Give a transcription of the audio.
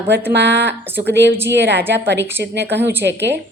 ભાગવતમાં સુખદેવજીએ રાજા પરીક્ષિતને કહ્યું છે કે.